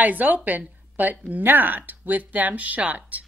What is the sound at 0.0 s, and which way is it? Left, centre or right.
A woman's voice, right.